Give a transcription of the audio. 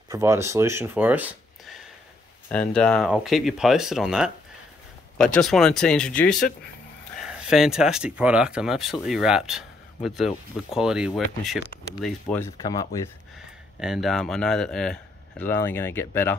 Provide a solution for us. And I'll keep you posted on that. But just wanted to introduce it. Fantastic product. I'm absolutely rapt with the quality of workmanship these boys have come up with. And I know that it's only going to get better.